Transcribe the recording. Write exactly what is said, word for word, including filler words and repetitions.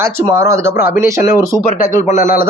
Match மாறும். அதுக்கப்புறம் அபினேஷ் ஒரு சூப்பர் டேக்கிள் பண்ணனால.